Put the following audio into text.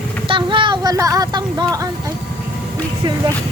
Tanga, wala atang daan. Ay, sila.